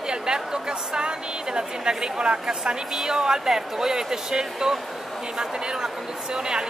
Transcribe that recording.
Di Alberto Cassani dell'azienda agricola Cassani Bio. Alberto, voi avete scelto di mantenere una conduzione.